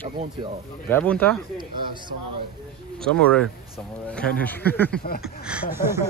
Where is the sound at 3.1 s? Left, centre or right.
Centre.